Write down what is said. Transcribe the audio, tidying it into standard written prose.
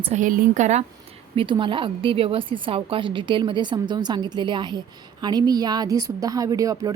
हे लिंक करा. मी तुम्हाला अगदी व्यवस्थित, सावकाश, डिटेलमध्ये समजावून सांगितलेले आहे आणि मी याआधीसुद्धा हा व्हिडिओ अपलोड.